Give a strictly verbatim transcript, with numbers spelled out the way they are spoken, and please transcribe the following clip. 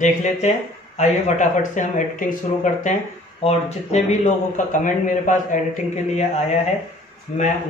देख लेते हैं। आइए फटाफट से हम एडिटिंग शुरू करते हैं। और जितने भी लोगों का कमेंट मेरे पास एडिटिंग के लिए आया है मैं।